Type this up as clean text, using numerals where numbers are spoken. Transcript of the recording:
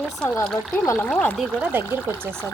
కాబట్టి మనము అది కూడా దగ్గరికి వచ్చేస్తుంది.